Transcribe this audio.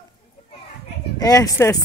Este es.